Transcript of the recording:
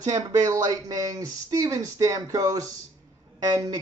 Tampa Bay Lightning, Steven Stamkos and